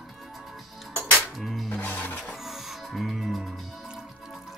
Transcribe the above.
Mmm. Mmm.